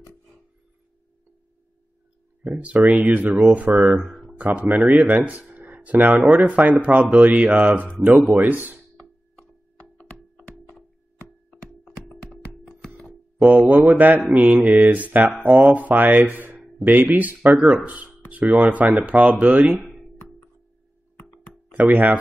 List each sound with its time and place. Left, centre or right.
2.6 s speech: centre
3.7 s speech: centre
4.4 s speech: centre
9.8 s music: left
13.4 s speech: right
17.6 s speech: centre
19.8 s a sound: centre
21.7 s speech: right